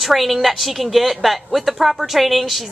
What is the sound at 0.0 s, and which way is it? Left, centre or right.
A woman's voice, centre.